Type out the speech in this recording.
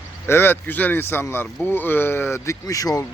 Evet güzel insanlar, bu dikmiş olduğum